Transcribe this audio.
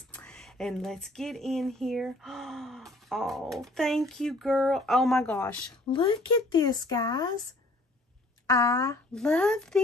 And let's get in here. Oh, thank you, girl. Oh my gosh. Look at this, guys. I love this.